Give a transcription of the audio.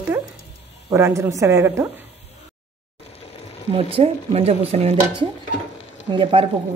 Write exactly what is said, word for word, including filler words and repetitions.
ஒரு அஞ்சு நிமிஷம் வேகட்டும். மொச்சை மஞ்சள் பூசணி வந்துருச்சு. இங்கே பருப்பு.